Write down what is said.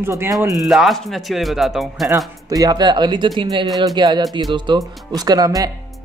होती हैं वो लास्ट में अच्छी वाली बताता हूँ, है ना। तो यहाँ पे अगली जो थीम निकल के आ जाती है दोस्तों उसका नाम है।